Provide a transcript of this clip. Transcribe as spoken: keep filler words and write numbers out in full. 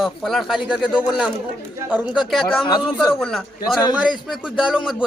Plot खाली करके दो बोलना हमको और उनका क्या काम है उनको करो बोलना और हमारे इसमें कुछ डालो मत बोलना।